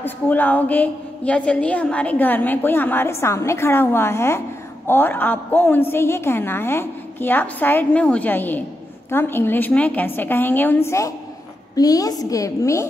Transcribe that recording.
School आओगे या चलिए हमारे घर में कोई हमारे सामने खड़ा हुआ है और आपको उनसे ये कहना है कि आप साइड में हो जाइए, तो हम इंग्लिश में कैसे कहेंगे उनसे? Please give me.